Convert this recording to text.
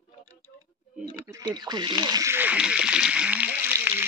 ये देखो टेप खोल दिया है खाने के लिए।